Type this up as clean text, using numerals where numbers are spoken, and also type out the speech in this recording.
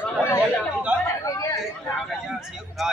Rồi.